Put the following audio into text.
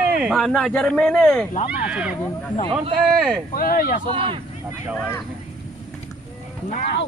Mana Jeremy ni? Lama sudah dia. Nonte. Oh ya sungai. Kacau aja ni. Now.